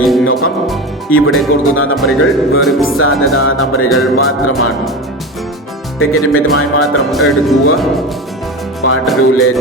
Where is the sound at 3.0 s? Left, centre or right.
Left.